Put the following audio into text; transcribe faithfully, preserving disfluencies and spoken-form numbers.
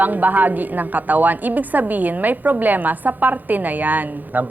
Bahagi ng katawan. Ibig sabihin, may problema sa parte na yan.